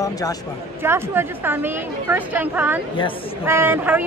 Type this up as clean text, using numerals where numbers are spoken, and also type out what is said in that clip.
I'm Joshua. Joshua just found me. First Gen Con. Yes. And how are you?